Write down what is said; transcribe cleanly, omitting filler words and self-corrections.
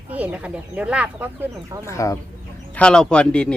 ที่เห็นนะคะเดี๋ยวรากเขาก็ขึ้นของเขามา ครับ ถ้าเราพรวนดิน